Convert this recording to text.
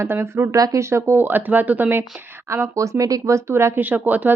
તમે ફ્રૂટ રાખી શકો અથવા તો તમે આમાં કોસ્મેટિક વસ્તુ રાખી શકો અથવા.